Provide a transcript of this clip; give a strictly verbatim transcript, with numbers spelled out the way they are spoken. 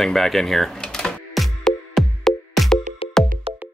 Thing back in here.